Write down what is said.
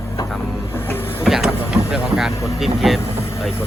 ทำทุกอย่างครับผมเรื่องของการกดดิ้นเกียร์เอ้ยกด